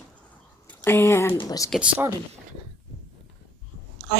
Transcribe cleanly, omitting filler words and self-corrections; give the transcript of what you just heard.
And let's get started. I